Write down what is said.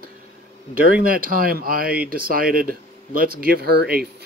During that time, I decided let's give her a